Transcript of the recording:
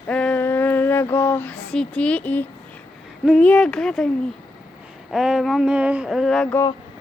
Lego City i... No nie gadaj mi. Mamy Lego.